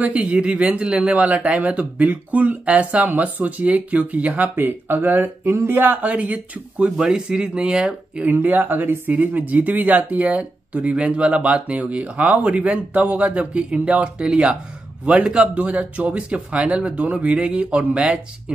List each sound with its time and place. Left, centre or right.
0.0 s speech: centre
8.2 s speech: right